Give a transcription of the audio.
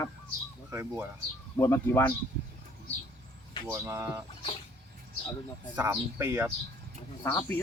เคยบวชครับ บวชมากี่วัน บวชมา3 ปีครับ 3 ปี.